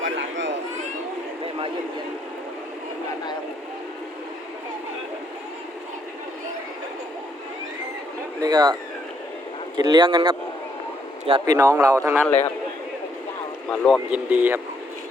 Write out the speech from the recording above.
วันหลังก็ ได้มาเยี่ยมเยียน ทำงานได้ครับ นี่ก็ กินเลี้ยงกันครับ ญาติพี่น้องเราทั้งนั้นเลยครับ มาร่วมยินดีครับ